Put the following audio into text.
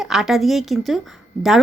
আটা দিয়েই কিন্তু দারুণ।